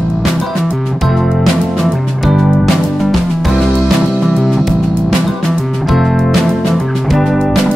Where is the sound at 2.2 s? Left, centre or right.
Centre.